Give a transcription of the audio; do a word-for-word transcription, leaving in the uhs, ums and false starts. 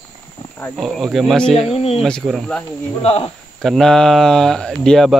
Oh, oke, masih masih kurang. Karena dia baru.